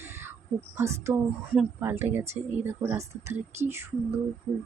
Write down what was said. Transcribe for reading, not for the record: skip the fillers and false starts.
অভ্যাস তো পাল্টে গেছে। এই দেখো রাস্তার ধারে কি সুন্দর ফুল।